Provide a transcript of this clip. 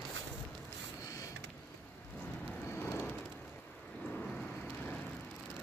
(no speech)